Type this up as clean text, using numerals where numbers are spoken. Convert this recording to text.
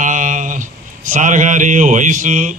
Sir గారి వయసు.